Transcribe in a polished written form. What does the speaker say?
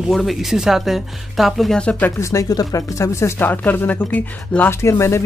Board में इसी से आते हैं। तो आप लोग यहाँ से प्रैक्टिस नहीं किया तो प्रैक्टिस अभी से स्टार्ट कर देना, क्योंकि लास्ट ईयर मैंने भी।